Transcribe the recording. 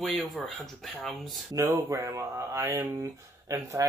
Weigh over 100 pounds. No, Grandma, I am, in fact,